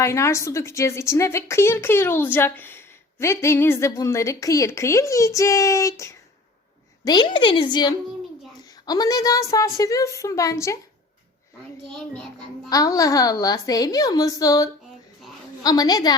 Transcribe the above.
Kaynar su dökeceğiz içine ve kıyır kıyır olacak. Ve Deniz de bunları kıyır kıyır yiyecek. Değil mi Denizciğim? Ben yemeyeceğim. Ama neden, sen seviyorsun bence? Ben yemiyorum. Allah Allah, sevmiyor musun? Evet, sevmiyorum. Ama neden?